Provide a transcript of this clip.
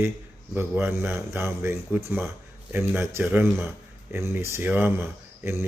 ભગવાનના ધામ વૈકુંઠમાં, એમના ચરણમાં, એમની સેવામાં, એમની.